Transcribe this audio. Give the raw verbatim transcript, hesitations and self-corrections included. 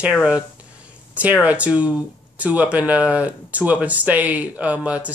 Terra, Terra to to up and uh to up and stay um uh, to.